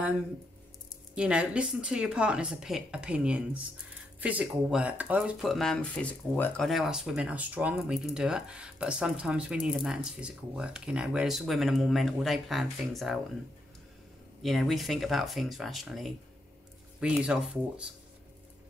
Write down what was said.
You know, listen to your partner's opinions. Physical work. I always put a man with physical work. I know us women are strong and we can do it, but sometimes we need a man's physical work, you know, whereas women are more mental. They plan things out and, you know, we think about things rationally. We use our thoughts.